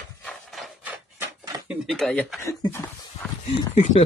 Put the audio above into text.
Hindi kaya.